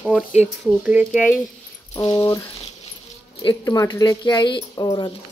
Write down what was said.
और एक फ्रूट लेके आई और एक टमाटर लेके आई और।